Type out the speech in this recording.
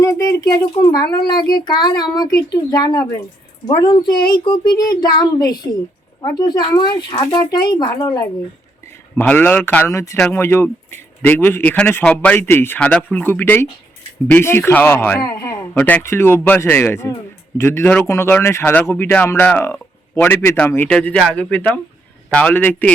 আপনাদের কিরকম ভালো লাগে কার আমাকে একটু জানাবেন। বরঞ্চ এই কপিরই দাম বেশি, অথচ আমার সাদাটাই ভালো লাগে। ভালো লাগার কারণ হচ্ছে ঠাকুমা, ওই যে দেখবে এখানে সব বাড়িতেই সাদা ফুলকপিটাই বেশি খাওয়া হয়। হ্যাঁ হ্যাঁ। ওটা অ্যাকচুয়ালি অভ্যাস হয়ে গেছে। যদি ধরো কোনো কারণে সাদা কপিটা আমরা পরে পেতাম, এটা যদি আগে পেতাম তাহলে দেখতে।